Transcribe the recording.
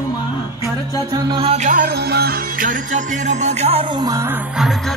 खर्च छन् हजारौँमा, चर्चा तेरो बजारमा खर्च।